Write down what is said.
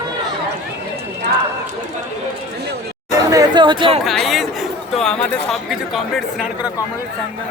এসে হচ্ছে গাইস, তো আমাদের সব কিছু কমপ্লিট, স্নান করা কমপ্লিট।